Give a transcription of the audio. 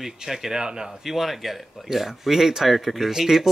Check it out now. If you want it, get it. Like, yeah, we hate tire kickers.